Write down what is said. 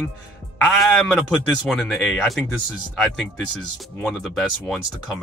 I'm gonna put this one in the A. I think this is one of the best ones to come